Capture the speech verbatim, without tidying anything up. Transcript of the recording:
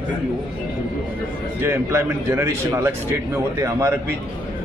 पे भी हो, जो एम्प्लॉयमेंट जनरेशन अलग स्टेट में होते हैं, हमारा भी।